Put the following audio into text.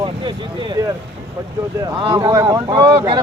70, 75.